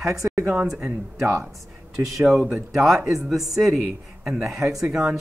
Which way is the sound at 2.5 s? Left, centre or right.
Centre.